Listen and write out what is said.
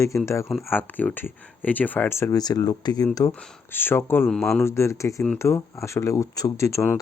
কিন্তু এখন আটকে উঠি। এই যে ফায়ার সার্ভিসের লোকটি কিন্তু সকল মানুষদেরকে কিন্তু আসলে উৎসুক যে জনতা।